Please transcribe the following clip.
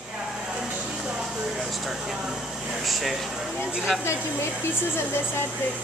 I gotta start getting in a shape that I want. You have that you made pieces and they said they.